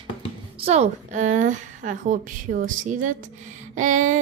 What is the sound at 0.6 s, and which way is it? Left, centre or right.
A woman's voice, right.